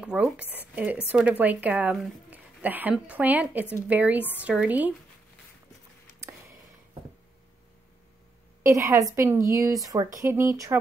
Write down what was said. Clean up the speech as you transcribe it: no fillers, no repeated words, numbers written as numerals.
Ropes. It's sort of like the hemp plant. It's very sturdy. It has been used for kidney trouble.